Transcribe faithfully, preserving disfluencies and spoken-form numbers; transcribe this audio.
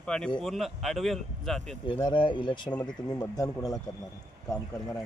पाणी पूर्ण आडवे जाते. येणाऱ्या इलेक्शनमध्ये तुम्ही मतदान कोणाला करणार आहात? काम करणाऱ्या?